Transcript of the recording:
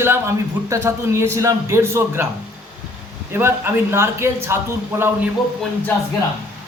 আমি ভুট্টা ছাতু নিয়েছিলাম 150 গ্রাম। এবার আমি নারকেল ছাতুর পোলাও নেব 50 গ্রাম।